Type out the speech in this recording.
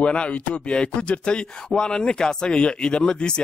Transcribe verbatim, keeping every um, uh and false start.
Duwanaa oo Etoobiya ay ku jirtay, waana ninka asaga iyo ciidamadiisii.